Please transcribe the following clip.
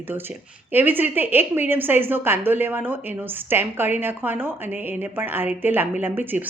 છે. એવી જ રીતે એક મીડિયમ સાઇઝનો કાંદો લેવાનો, એનો સ્ટેમ કાઢી નાખવાનો અને એને પણ આ રીતે લાંબી લાંબી ચિપ્સ.